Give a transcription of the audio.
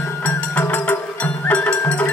(no speech)